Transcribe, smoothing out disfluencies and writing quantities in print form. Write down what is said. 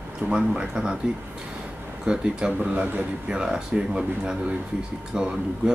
Cuman mereka nanti ketika berlaga di Piala Asia yang lebih ngandelin fisikal juga.